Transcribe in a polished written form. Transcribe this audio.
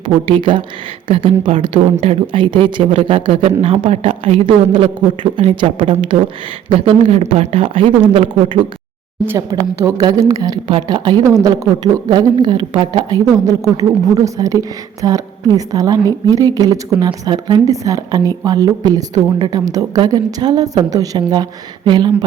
పోటీగా గగన్ పాడుతూ ఉంటాడు. అయితే చివరిగా గగన్ నా పాట 500 కోట్లు అని చెప్పడంతో గగన్ గారి పాట 500 కోట్లు చెప్పడంతో గగన్ గారి పాట 500 కోట్లు, గగన్ గారి పాట 500 కోట్లు. మూడోసారి సార్ ఈ స్థలాన్ని మీరే గెలుచుకున్నారు సార్, రండి సార్ అని వాళ్ళు పిలుస్తూ ఉండటంతో గగన్ చాలా సంతోషంగా వేలం.